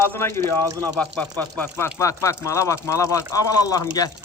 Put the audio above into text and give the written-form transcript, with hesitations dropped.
Ağzına giriyor, ağzına bak bak bak bak bak bak bak, mala bak, mala bak. Aman Allah'ım gel.